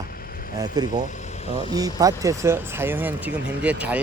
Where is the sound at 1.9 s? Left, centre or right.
Centre.